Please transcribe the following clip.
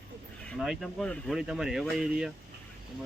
અને આ તમે કહો ને તો ઘોડી તમારે હેવાઈ એરિયા.